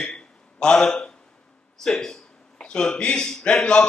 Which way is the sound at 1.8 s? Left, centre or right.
Centre.